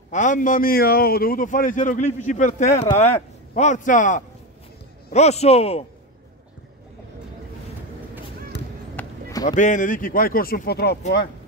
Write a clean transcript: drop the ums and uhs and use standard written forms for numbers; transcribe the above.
Mamma mia, ho dovuto fare i geroglifici per terra, eh. Forza! Rosso! Va bene, Ricky, qua hai corso un po' troppo, eh.